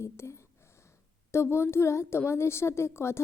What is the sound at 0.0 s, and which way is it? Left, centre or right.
A woman's voice, left.